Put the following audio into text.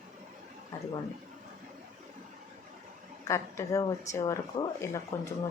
అదిగోండి, కరెక్ట్గా వచ్చే వరకు ఇలా కొంచెం.